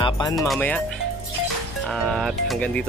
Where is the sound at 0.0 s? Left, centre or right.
Centre.